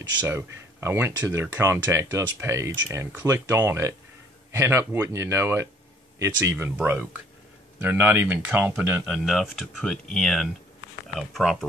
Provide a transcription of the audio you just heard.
So I went to their Contact Us page and clicked on it, and up, wouldn't you know it, it's even broke. They're not even competent enough to put in a proper